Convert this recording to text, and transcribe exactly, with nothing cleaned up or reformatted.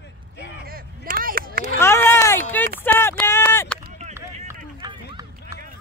Nice. All right, good stop, Matt.